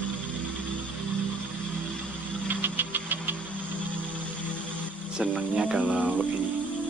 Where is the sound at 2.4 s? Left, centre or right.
Right.